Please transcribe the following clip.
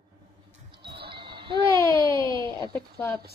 Hooray! At the club.